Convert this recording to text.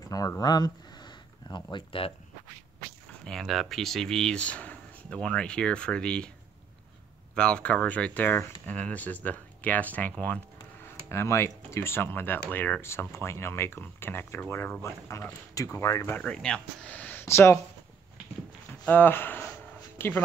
In order to run. I don't like that. And PCVs, the one right here for the valve covers right there, and then this is the gas tank one. And I might do something with that later at some point, you know, make them connect or whatever, but I'm not too worried about it right now. So, keep an